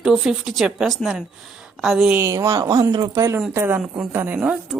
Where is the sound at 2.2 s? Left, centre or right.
Right.